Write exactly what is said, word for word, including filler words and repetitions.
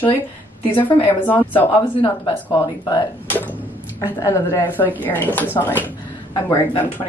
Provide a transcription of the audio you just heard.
These are from Amazon, so obviously not the best quality, but at the end of the day, I feel like earrings, it's not like I'm wearing them twenty.